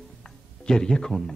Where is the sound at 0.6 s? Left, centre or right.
Left.